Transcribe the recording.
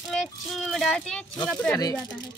में चिंगी में डालते हैं, चिंगा पैड हो जाता है।